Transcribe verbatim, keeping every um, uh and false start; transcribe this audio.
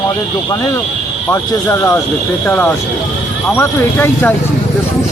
আমাদের দোকানে পারচেজাররা আসবে, ক্রেতারা আসবে। আমরা তো এটাই চাইছি যে।